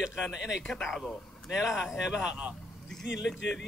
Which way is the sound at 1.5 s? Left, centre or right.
Centre.